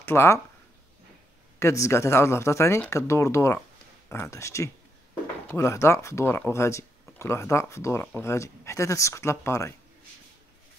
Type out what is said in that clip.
الطلعة كتزكى، تتعاود الهبطه ثاني كدور دوره. هذا شتي، كل وحده في دوره وغادي، كل وحده في دوره وغادي حتى تتسكت l'appareil.